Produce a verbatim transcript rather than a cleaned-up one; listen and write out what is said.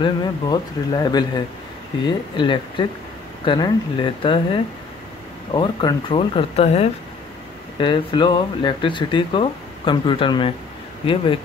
में बहुत रिलायबल है। ये इलेक्ट्रिक करंट लेता है और कंट्रोल करता है flow of electricity को कंप्यूटर में। ये।